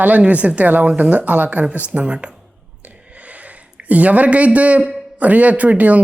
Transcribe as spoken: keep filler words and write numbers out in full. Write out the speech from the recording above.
Challenge విసిరితే ఎలా ఉంటుందో అలా కనిపిస్తుంది అనమాట. ఎవరికైతే రియాక్టివిటీ ఉందో.